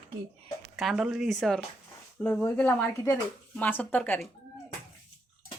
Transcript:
কি কান্ডলের ইসর লই বই গেলাম আর কি রে মাছের তরকারি।